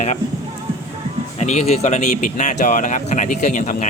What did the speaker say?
นะครับ อันนี้ก็คือกรณีปิดหน้าจอนะครับ ขณะที่เครื่องยังทำงาน